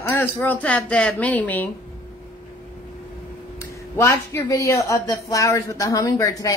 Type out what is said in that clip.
I'm going to swirl tap dab mini me. Watched your video of the flowers with the hummingbird today.